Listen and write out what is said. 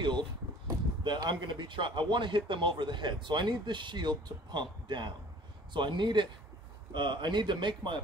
That I'm going to be trying, I want to hit them over the head. So I need this shield to pump down. So I need it, I need to make my